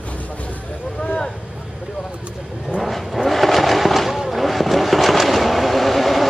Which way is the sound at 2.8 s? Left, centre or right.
Centre.